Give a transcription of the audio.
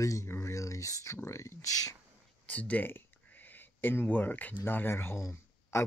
Really, really strange. Today, in work, not at home, I